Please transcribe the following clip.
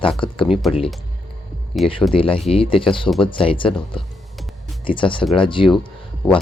ताकद कमी पडली. यशोदेलाही त्याच्यासोबत जायचं नव्हतं. तिचा सगळा जीव.